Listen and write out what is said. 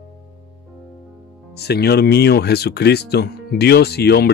Señor mío Jesucristo, Dios y hombre.